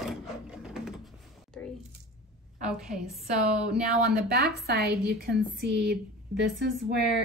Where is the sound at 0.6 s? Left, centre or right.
Centre.